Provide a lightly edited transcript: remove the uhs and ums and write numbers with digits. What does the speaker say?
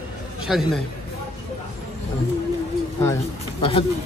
شحال هنايا؟ هايا واحد.